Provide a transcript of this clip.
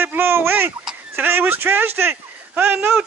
Blow away. Today was trash day. I know.